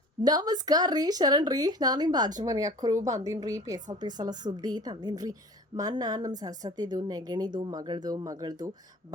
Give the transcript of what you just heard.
ನಮಸ್ಕಾರ ರೀ ಶರಣ್ ರೀ, ನಾನು ನಿಮ್ಮ ಬಾಜು ಮನೆ ಅಕ್ಕರು ಬಂದೀನಿ ರೀ. ಪೇಸಲ್ ಪೇಸಲ ಸುದ್ದಿ ತಂದೀನಿ ರೀ. ಮನ್ನ ನಮ್ಮ ಸರಸ್ವತಿದು ನೆಗೆಣಿದು ಮಗಳದು.